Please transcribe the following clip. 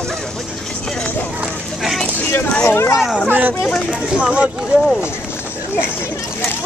Oh wow, man. This is my lucky day.